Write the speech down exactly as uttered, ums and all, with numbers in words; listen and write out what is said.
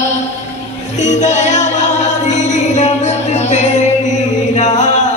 ഹൃദയവാതിലിലമർന്ന് തേടിയില്ല.